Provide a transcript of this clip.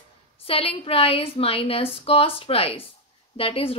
Selling price minus cost price, that is